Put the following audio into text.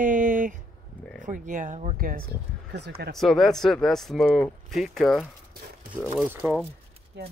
Nah. Yeah, we're good. Because we got a. So that's it. That's the Mopeka. Is that what it's called? Yeah.